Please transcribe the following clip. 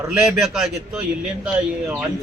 ಬರಲೇಬೇಕಾಗಿತ್ತು. ಇಲ್ಲಿಂದ ಈ.